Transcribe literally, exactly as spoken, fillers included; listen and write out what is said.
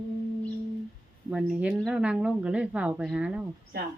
ม วันนี้เห็นเลานั่งลงก็เลยฟ้าวไปหาเลา จ้ะ